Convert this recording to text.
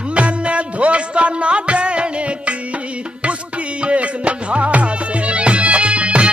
मैंने धोखा ना देने की उसकी एक निगाह से।